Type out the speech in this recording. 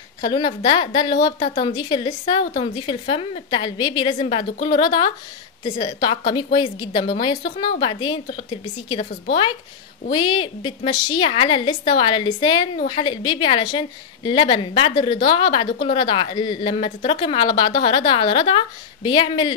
خلونا في ده اللي هو بتاع تنظيف اللثة وتنظيف الفم بتاع البيبي. لازم بعد كل رضعه تعقميه كويس جدا بميه سخنة، وبعدين تحطي تلبسيه كده في صباعك وبتمشيه على اللثة وعلى اللسان وحلق البيبي، علشان اللبن بعد الرضاعة، بعد كل رضعه لما تتراكم على بعضها رضعه على رضعه بيعمل.